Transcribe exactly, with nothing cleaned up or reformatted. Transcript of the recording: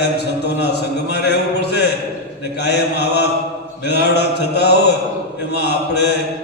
સંતોના સંગમાં રહેવું પડશે ને કાયમ આવા મેળાવડા થતા હોય એમાં આપણે.